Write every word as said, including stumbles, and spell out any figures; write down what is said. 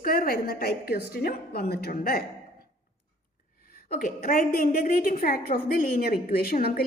Square വരുന്ന type ക്വസ്റ്റിനും വന്നിട്ടുണ്ട്. Okay, write the integrating factor of the linear equation. നമുക്ക്.